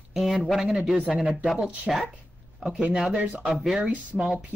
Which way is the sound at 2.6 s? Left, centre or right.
Centre.